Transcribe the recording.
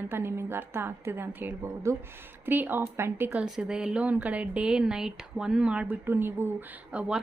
ಅಂತ ನಿಮಗೆ ಅರ್ಥ ಆಗ್ತಿದೆ ಅಂತ ಹೇಳ್ಬೋದು. Three of pentacles ಇದೆ. ಎಲ್ಲೋ ಒಂದು ಕಡೆ day night one ಮಾಡಿಬಿಟ್ಟು ನೀವು ವರ್ಕ್.